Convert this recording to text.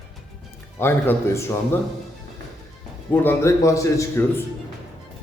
Aynı kattayız şu anda. Buradan direkt bahçeye çıkıyoruz.